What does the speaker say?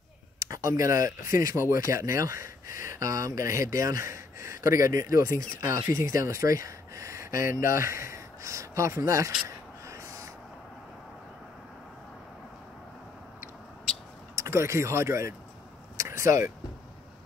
I'm going to finish my workout now. I'm going to head down. Got to go do a few things down the street. And apart from that, I've got to keep hydrated. So,